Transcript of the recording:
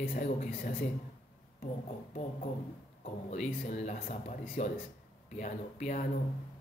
Es algo que se hace poco a poco, como dicen las apariciones, piano piano.